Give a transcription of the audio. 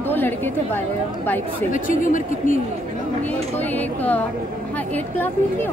दो लड़के थे बाइक से। बच्चों की उम्र कितनी है? ये कोई एक 8 क्लास में थी।